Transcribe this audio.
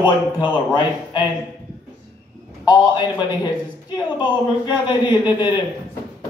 Wooden pillar, right? And all anybody hears is.